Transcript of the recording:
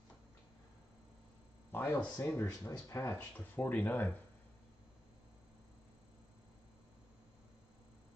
Miles Sanders, nice patch to 49.